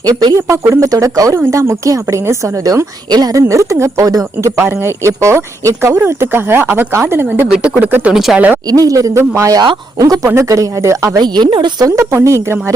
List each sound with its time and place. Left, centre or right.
0.0 s speech: right
0.3 s a woman's voice: right
3.1 s speech: right
3.3 s a woman's voice: right
4.4 s speech: right
6.0 s speech: right
7.4 s speech: centre
7.8 s speech: right
8.1 s speech: centre
8.6 s speech: right
9.6 s speech: right
10.3 s a woman's voice: right
11.2 s speech: right
11.9 s a woman's voice: right